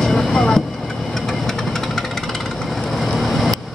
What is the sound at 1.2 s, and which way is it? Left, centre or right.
Engine, centre.